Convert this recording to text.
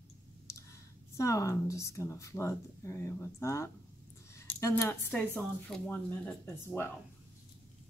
So I'm just going to flood the area with that. And that stays on for 1 minute as well.